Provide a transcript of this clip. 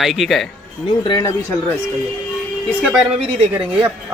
Nike का है, new trend अभी चल रहा है इसका। ये इसके पैर में भी नहीं देखे रहेंगे ये।